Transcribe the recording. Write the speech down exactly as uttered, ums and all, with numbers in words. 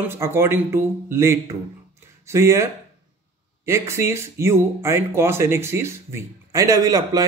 According to late rule. So here x is u and cos nx is v, and I will apply.